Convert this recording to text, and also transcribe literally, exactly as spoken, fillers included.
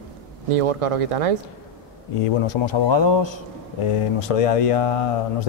Ni Gorka Orokieta naiz. Y bueno, somos abogados, eh, en nuestro día a día nos